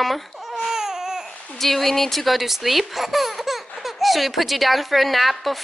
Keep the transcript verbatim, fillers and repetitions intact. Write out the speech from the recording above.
Mama? Do we need to go to sleep? Should we put you down for a nap before?